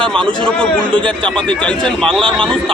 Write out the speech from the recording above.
মানুষের ওপর বুলডোজার চাপাতে চাইছেন। বাংলার মানুষ।